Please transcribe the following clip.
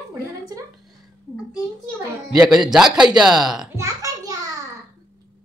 ବଢ଼ିଆ ଲାଗୁଛି ନା? ରିୟା କହିছে, ଯା ଖାଇଯା। ଯା ଖାଇଯା।